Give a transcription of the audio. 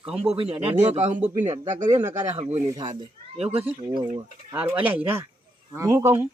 કહંબો ભાઈ ને અડાડ દે. કહંબો પીને અડધા કરીએ, નકારે હગું નહીં થાય દે. એવું કશે? ઓવે ઓવે. સારું. અલ્યા હીરા, હું કહું.